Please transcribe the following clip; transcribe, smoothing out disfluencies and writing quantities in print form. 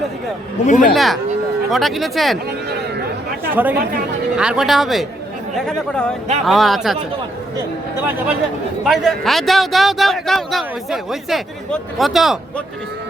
কুমিল্লা। কটা কিনেছেন? আর কটা হবে? ও আচ্ছা আচ্ছা। হ্যাঁ, দাও দাও দাও দাও দাও। হয়েছে হয়েছে। কত?